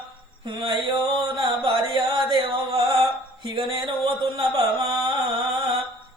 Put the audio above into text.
అయ్యో నా భార్య దేవవ్వా, ఇక నేను పోతున్నా బామా.